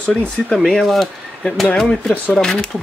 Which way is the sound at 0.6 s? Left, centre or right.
Centre.